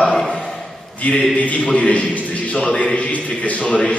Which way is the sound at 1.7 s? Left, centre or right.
Left.